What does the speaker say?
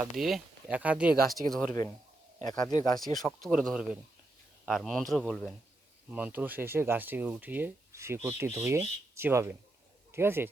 এক হাত দিয়ে গাছটিকে ধরবেন, এক হাত দিয়ে গাছটিকে শক্ত করে ধরবেন আর মন্ত্র বলবেন। মন্ত্র শেষে গাছটিকে উঠিয়ে শিকড়টি ধুয়ে চিবাবেন, ঠিক আছে?